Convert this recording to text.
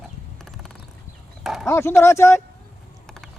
হ্যাঁ, সুন্দর হয়েছে।